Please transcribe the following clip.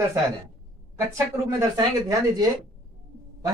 दर्शा दें, कक्षक के रूप में दर्शाएंगे। ध्यान दीजिए।